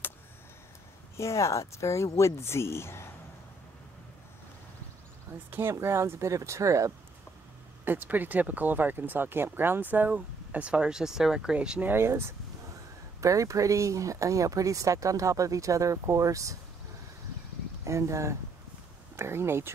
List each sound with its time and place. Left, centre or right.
1.1 s speech: left
5.5 s speech: right
7.8 s speech: right; by 11.8 s centre
11.8 s speech: right
13.2 s speech: right
17.8 s speech: right
19.1 s speech: right